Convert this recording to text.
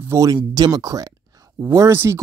Voting Democrat. Where is he